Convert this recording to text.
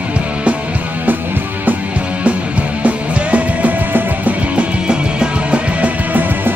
(no speech)